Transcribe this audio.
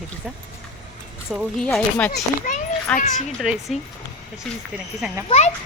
तिचा. सो ही आहे माझी आजची ड्रेसिंग. कशी दिसते नक्की सांगा.